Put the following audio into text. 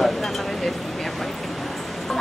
దండమే చేసింది మీ అమ్మాయికి.